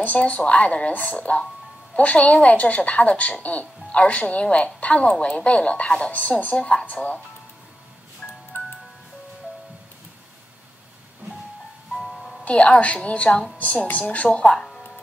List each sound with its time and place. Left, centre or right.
0.0 s speech: left
8.2 s music: centre
11.9 s music: centre
12.4 s speech: left
14.4 s speech: centre